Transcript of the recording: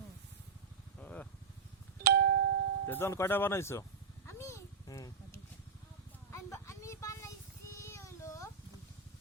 রেদন, কয়টা বানাইছো? আমি হুম। আমি বানাইছি হলো।